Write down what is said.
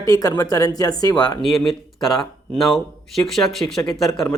कर्मचाऱ्यांच्या सेवा नियमित करा. 9. शिक्षक, शिक्षकेतर कर्मचारी.